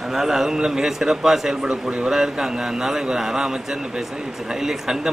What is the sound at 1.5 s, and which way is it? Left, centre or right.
A man's voice, right.